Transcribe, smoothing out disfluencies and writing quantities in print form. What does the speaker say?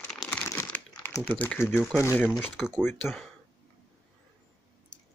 Вот это к видеокамере, может, какой-то.